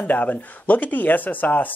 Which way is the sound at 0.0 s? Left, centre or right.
Left.